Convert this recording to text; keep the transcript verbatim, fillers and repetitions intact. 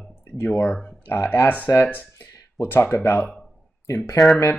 your uh, assets. We'll talk about impairment.